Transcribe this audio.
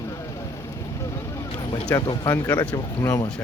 બચ્ચા તોફાન કરે છે, ખૂણામાં છે.